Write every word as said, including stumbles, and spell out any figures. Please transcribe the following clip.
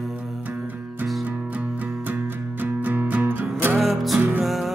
Wrapped around.